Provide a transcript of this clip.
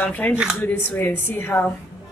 I'm trying to do this way and see how.